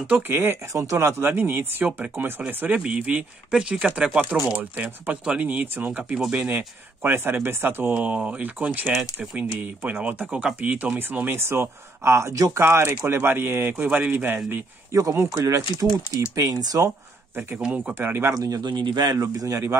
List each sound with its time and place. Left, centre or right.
0.3 s speech: right
7.0 s speech: right
14.9 s speech: right
16.3 s speech: right
17.6 s speech: centre
17.9 s speech: right
18.3 s a man's voice: right
19.1 s speech: right